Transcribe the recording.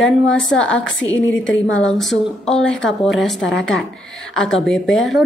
Dan masa aksi ini diterima langsung oleh Kapolres Tarakan, AKBP.